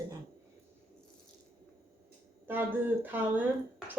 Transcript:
Dadı, talı.